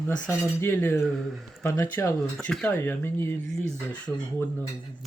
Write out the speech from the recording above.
На самом деле, поначалу читаю, а мені лізе що вгодно.